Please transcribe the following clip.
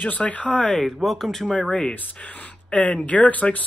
Just like, hi, welcome to my race. And Garruk's like,